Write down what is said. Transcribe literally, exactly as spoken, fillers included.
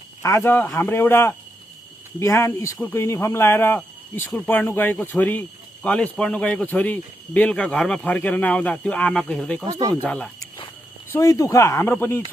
आज हाम्रो एउटा बिहान स्कुलको युनिफर्म लाएर स्कुल पढ्नु गएको छोरी, कलेज पढ्नु गएको छोरी बेलुका घरमा फर्केर नआउँदा त्यो आमाको हृदय कस्तो हुन्छ होला? सोही दुःख हाम्रो पनि।